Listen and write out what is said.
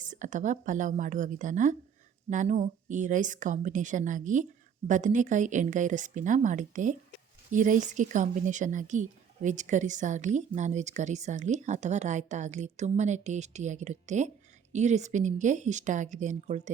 ಅಥವಾ ಪಲಾವ್ ಮಾಡುವ ವಿಧಾನ. ನಾನು ಈ ರೈಸ್ ಕಾಂಬಿನೇಷನ್ ಆಗಿ ಬದನೆಕಾಯಿ ಎಣ್ಗಾಯಿ ರೆಸಿಪಿನ ಮಾಡಿದ್ದೆ. ಈ ರೈಸ್ಗೆ ಕಾಂಬಿನೇಷನ್ ಆಗಿ ವೆಜ್ ಕರೀಸ್ ಆಗಲಿ, non veg curries ಆಗಲಿ ಅಥವಾ ರಾಯ್ತ ಆಗಲಿ ತುಂಬಾ ಟೇಸ್ಟಿಯಾಗಿರುತ್ತೆ. ಈ ರೆಸಿಪಿ ನಿಮಗೆ ಇಷ್ಟ ಆಗಿದೆ ಅಂದ್ಕೊಳ್ತೇನೆ.